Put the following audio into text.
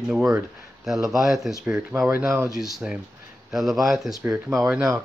The word. That Leviathan spirit, come out right now in Jesus' name. That Leviathan spirit, come out right now.